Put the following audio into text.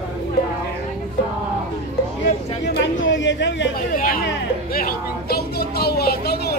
要揾我嘢走，日嗰度揾啊！你後邊兜多兜啊，兜多。